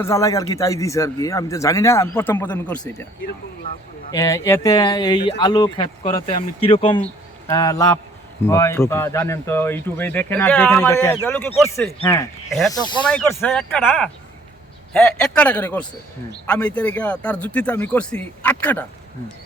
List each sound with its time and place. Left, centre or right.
0.0 s speech: centre
4.1 s speech: centre
12.5 s a man's voice: centre